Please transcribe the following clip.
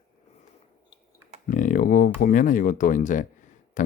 예, 요거 보면은 이것도 이제.